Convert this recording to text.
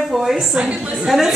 Voice, and it's.